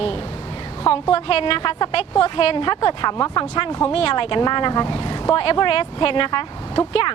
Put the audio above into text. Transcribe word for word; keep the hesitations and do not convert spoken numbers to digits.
ของตัว เท็น นะคะ สเปคตัว เท็น ถ้าเกิดถามว่าฟังก์ชันเขามีอะไรกันบ้างนะคะ ตัว Everest เท็น นะคะ ทุกอย่าง